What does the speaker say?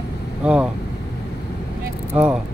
Oh. Oh.